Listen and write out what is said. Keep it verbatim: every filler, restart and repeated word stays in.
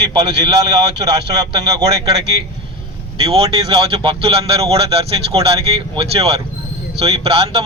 పలు జిల్లాలు కావచ్చు, రాష్ట్ర వ్యాప్తంగా కూడా ఇక్కడికి డివోటీస్ కావచ్చు, భక్తులందరూ కూడా దర్శించుకోవడానికి వచ్చేవారు. సో ఈ ప్రాంతం.